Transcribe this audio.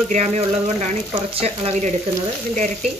ഗ്രാമേ ഉള്ളത് കൊണ്ടാണ് ഈ കുറച്ച് അളവിലെടുക്കുന്നത്. ഇതിന്റെ ഇരട്ടി.